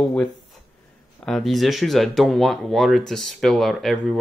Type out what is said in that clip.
With these issues, I don't want water to spill out everywhere.